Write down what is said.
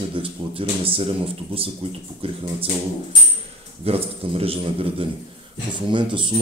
Да експлоатираме 7 автобуса, които покриха на цяло градската мрежа на града ни. В момента сума